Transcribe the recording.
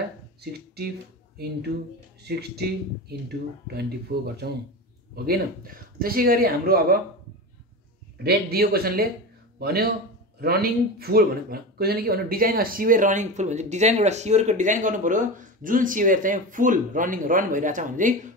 60 into 60 into 24 गर्छौँ, हो कि? त्यसै गरी हाम्रो अब रेट दियो क्वेसनले, भन्यो रनिङ फुल भन्यो। क्वेसनले के भन्यो? Design a sewer running full भन्छ। डिजाइन, एउटा सिवरको डिजाइन गर्नु पऱ्यो, जुन सिवर चाहिँ फुल रनिङ रन भइरहेछ भने चाहिँ।